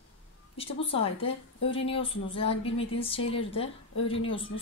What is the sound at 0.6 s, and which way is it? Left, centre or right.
A woman's voice, centre.